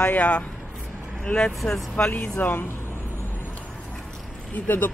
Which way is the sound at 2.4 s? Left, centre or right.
Left.